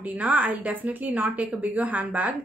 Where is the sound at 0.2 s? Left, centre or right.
Right.